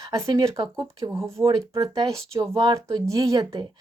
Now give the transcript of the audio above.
А семірка кубків говорить про те, що варто діяти.